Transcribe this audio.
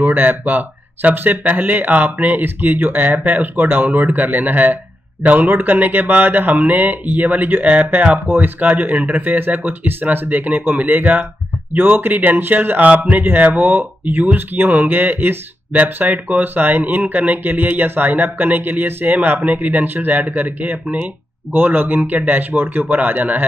Download app का। सबसे पहले आपने इसकी जो ऐप है उसको डाउनलोड कर लेना है। डाउनलोड करने के बाद हमने ये वाली जो ऐप है आपको इसका जो इंटरफेस है कुछ इस तरह से देखने को मिलेगा। जो क्रीडेंशियल्स आपने जो है वो यूज़ किए होंगे इस वेबसाइट को साइन इन करने के लिए या साइन अप करने के लिए, सेम आपने क्रीडेंशियल्स ऐड करके अपने गो लॉगिन के डैशबोर्ड के ऊपर आ जाना है।